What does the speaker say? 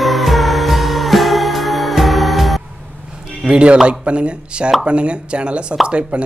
Video like பண்ணுங்கள், share பண்ணுங்கள், சேனலை சப்ஸ்கிரைப் பண்ணுங்கள்.